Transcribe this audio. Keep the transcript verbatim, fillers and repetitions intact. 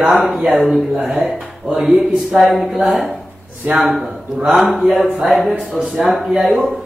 राम की आयु निकला है और ये किसका आयु निकला है, श्याम का। तो राम की आयु फाइव एक्स और श्याम की आयु।